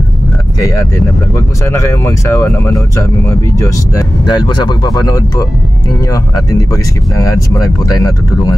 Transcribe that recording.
At kay Ate na Vlog. Huwag po sana kayong magsawa na manood sa aming mga videos dahil po sa pagpapanood po ninyo at hindi pag-skip ng ads, marami po tayong natutulungan.